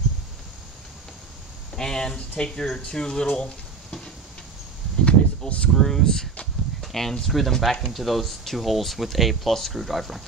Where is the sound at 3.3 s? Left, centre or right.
Centre.